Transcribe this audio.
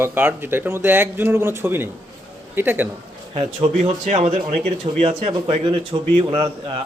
Card যেটা, এটার মধ্যে একজনেরও কোনো ছবি নেই, এটা কেন? হ্যাঁ, ছবি হচ্ছে আমাদের অনেকের ছবি আছে এবং কয়েকজনের ছবি ওনার।